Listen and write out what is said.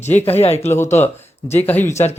जे काही ऐकलं होतं, जे काही विचार.